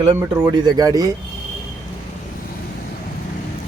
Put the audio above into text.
Kilometre ಓಡಿದೆ ಗಾಡಿ.